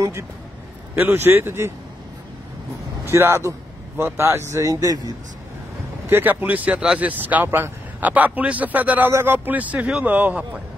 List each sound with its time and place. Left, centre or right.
0.9 s speech: right
3.1 s a man's voice: right
6.0 s speech: right